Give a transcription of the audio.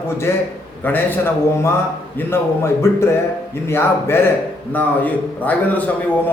ಪೂಜೆ, ಗಣೇಶನ ಹೋಮ, ಇನ್ನು ಹೋಮ ಬಿಟ್ಟರೆ ಇನ್ನು ಯಾವ ಬೇರೆ ನಾವು ಈ ರಾಘವೇಂದ್ರ ಸ್ವಾಮಿ ಹೋಮ.